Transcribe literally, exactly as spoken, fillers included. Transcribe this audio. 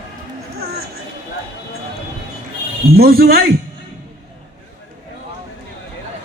মজু ভাই।